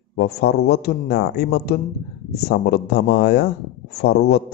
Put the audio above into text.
വ ഫർവത്തുൻ നാഇമത്തുൻ, സമൃദ്ധമായ ഫർവത്ത്.